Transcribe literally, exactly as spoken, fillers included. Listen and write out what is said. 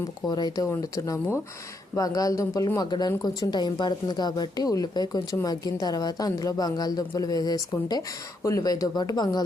కూర అయితే వండుతున్నాము. బంగాళదుంపలు మగ్గడానికి కొంచెం టైం పడుతుంది కాబట్టి ఉల్లిపాయ కొంచెం మగ్గిన తర్వాత అందులో బంగాళదుంపలు వేసేసుకుంటే ఉల్లిపాయతో పాటు బంగాళ.